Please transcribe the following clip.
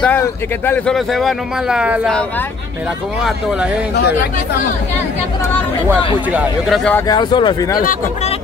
¿Y qué tal? Solo se va nomás la... Mira cómo va toda la gente. Nosotros aquí estamos. Ya probaron. Uy, puchica, yo creo que va a quedar solo al final.